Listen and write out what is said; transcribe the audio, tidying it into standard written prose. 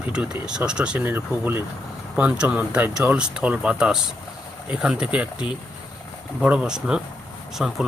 ভিডিওতে ষষ্ঠ শ্রেণীর ভূগোলের পঞ্চম অধ্যায় জল, স্থল, বাতাস, এখান থেকে একটি বড় প্রশ্ন সম্পূর্ণ।